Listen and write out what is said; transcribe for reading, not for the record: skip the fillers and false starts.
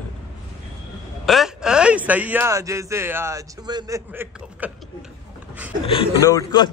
ए सैया जैसे आज मैंने मेकअप कर लिया। उट्को।